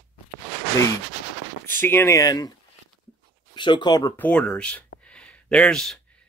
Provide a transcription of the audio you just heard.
The CNN so-called reporters. There's